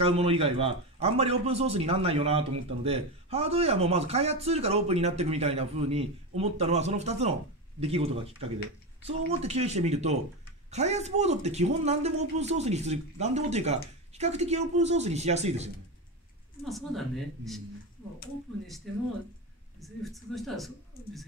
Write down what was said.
うもの以外はあんまりオープンソースになんないよなと思ったので、ハードウェアもまず開発ツールからオープンになっていくみたいな風に思ったのは、その2つの出来事がきっかけで、そう思って注意してみると、開発ボードって基本何でもオープンソースにする、何でもというか比較的オープンソースにしやすいですよね。まあそうだね。まあ、オープンにしても別に普通の人は別